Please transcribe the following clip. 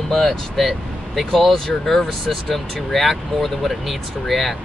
Much that they cause your nervous system to react more than what it needs to react.